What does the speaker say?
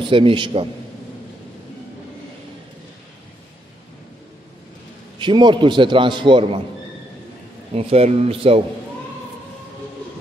Se mișcă. Și mortul se transformă în felul său.